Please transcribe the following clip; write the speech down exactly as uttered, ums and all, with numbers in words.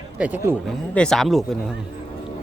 ได้จักลูกนะได้สามลูกเป็นนะครับ